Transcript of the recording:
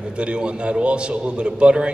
A video on that also, a little bit of buttering.